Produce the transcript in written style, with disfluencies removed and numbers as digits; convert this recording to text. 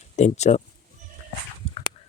त्यांचं.